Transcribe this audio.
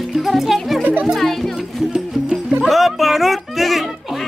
Panut.